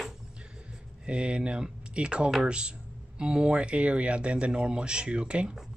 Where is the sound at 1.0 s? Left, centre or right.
Right.